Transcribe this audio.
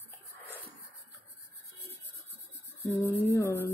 Mo ní ọ̀rẹ́.